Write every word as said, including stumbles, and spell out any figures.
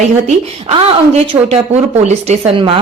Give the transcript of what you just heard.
હતી. આ અંગે છોટાપુર પોલીસ સ્ટેશનમાં.